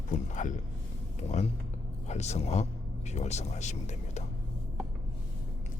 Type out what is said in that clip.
분 동안 활성화, 비활성화 하시면 됩니다.